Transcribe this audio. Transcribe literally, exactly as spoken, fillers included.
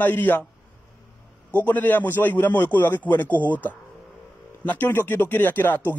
Iria. Ngũkũ nĩ rĩa mũico waiguire Mũgĩkũyũ agĩkua nĩ kũhũta. Na kĩu nĩkĩo kĩndũ kĩrĩa kĩratũgia.